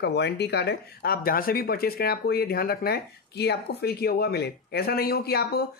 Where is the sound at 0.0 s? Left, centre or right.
Left.